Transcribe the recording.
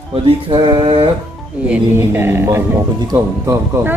สวัสดีครับนี่นี่นี่นี่มองมองไปที่กล้องกล้องกล้อง